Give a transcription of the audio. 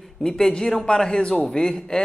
Me pediram para resolver.